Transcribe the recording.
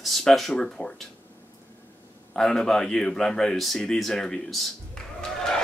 The Special Report. I don't know about you, but I'm ready to see these interviews.